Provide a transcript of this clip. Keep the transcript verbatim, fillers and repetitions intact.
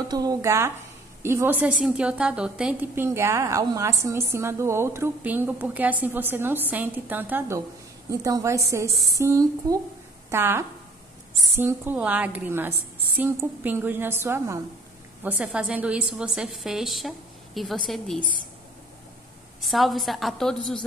Outro lugar e você sentir outra dor. Tente pingar ao máximo em cima do outro pingo, porque assim você não sente tanta dor. Então, vai ser cinco, tá? Cinco lágrimas, cinco pingos na sua mão. Você fazendo isso, você fecha e você diz: salve a todos os